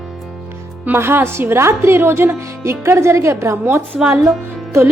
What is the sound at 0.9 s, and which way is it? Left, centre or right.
A woman's voice, right.